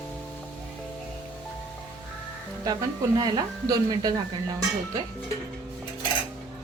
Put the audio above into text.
आता आपण पुन्हा याला 2 मिनटं झाकण लावून ठेवतोय.